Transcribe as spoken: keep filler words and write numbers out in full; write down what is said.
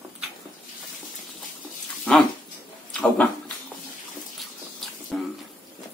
হুম, খাও না।